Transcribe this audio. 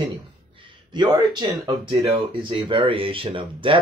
The origin of Ditto is a variation of